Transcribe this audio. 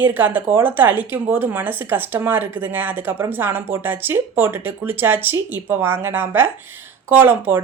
இருக்க அந்த கோலத்தை அழிக்கும் போது மனசு கஷ்டமாக இருக்குதுங்க. அதுக்கப்புறம் சாணம் போட்டாச்சு, போட்டுட்டு குளிச்சாச்சு. இப்போ வாங்க நாம் கோலம் போட.